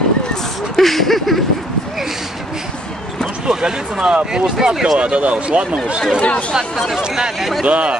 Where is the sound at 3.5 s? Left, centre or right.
Centre.